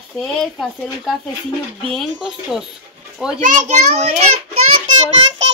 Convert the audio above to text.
Café, fazer um cafezinho bem gostoso. Hoje não vou moer.